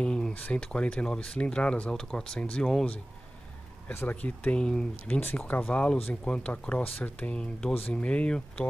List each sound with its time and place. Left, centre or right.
0.0 s a sound: centre
0.3 s speech: left
2.0 s speech: centre
3.9 s speech: left
4.2 s speech: centre
5.2 s speech: left
5.7 s speech: left